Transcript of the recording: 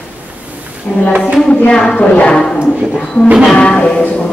En relación ya con la Junta, su